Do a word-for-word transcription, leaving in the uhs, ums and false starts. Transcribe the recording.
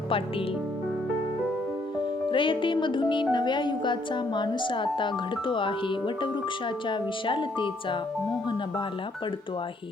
पाटील. रयतेमधुनी नव्या युगाचा माणूस आता घडतो आहे. वटवृक्षाच्या विशालतेचा मोह नभाला पडतो आहे.